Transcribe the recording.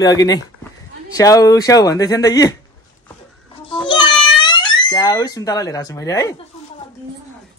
अघि नै स्याउ स्याउ भन्दै थियो नि त, यी स्याउ सुन्तला लिएर आएको छु मैले है।